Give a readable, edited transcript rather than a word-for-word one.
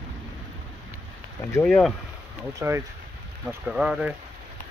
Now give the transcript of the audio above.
Enjoy outside, Maskerade.